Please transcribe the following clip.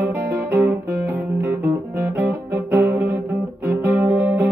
(no speech)